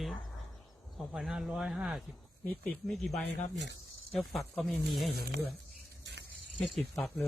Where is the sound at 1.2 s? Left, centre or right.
Centre.